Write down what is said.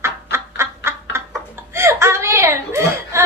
Amir!